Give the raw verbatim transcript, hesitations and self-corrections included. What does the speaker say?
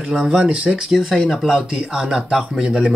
Περιλαμβάνει σεξ και δεν θα είναι απλά ότι α, να τα έχουμε για να τα λέμε.